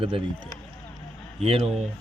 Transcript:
ರೀತಿಯಲ್ಲಿ ಏನು.